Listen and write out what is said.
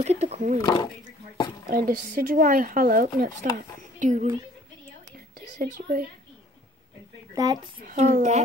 Look at the coin. And Decidueye Holo. No, stop. Dude. Decidueye. That's Holo.